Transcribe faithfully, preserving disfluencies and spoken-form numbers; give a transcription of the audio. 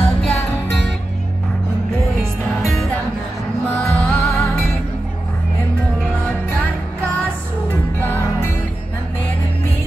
On muistaa tämän maan. Ei mulla oo tarkkaa suuntaa. Mä menen.